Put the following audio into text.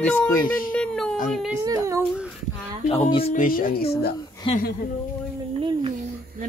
Gi-squish ang isda. Ako gi-squish ang isda.